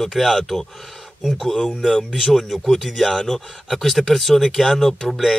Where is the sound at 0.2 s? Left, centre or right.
Centre.